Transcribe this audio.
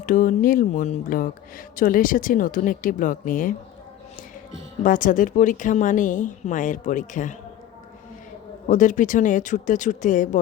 To Nilmon blog. চলে এসেছি নতুন একটি ব্লগ নিয়ে। বাচ্চাদের পরীক্ষা মানেই মায়ের পরীক্ষা। ওদের পিছনে ছুটতে ছুটতে।